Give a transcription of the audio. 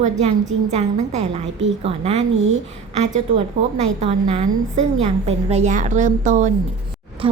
วจอย่างจริงจังตั้งแต่หลายปีก่อนหน้านี้ อาจจะตรวจพบในตอนนั้นซึ่งยังเป็นระยะเริ่มต้น